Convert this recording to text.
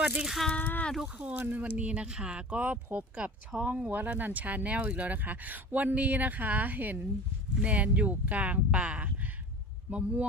วัสดีค่ะทุกคนวันนี้นะคะก็พบกับช่องวรนัน Channel อีกแล้วนะคะ วันนี้นะคะเห็นแนนอยู่กลางป่า มะม่วง